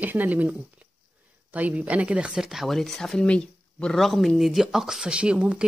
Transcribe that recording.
إحنا اللي بنقول. طيب يبقى أنا كده خسرت حوالي 9%، بالرغم ان دي أقصى شيء ممكن.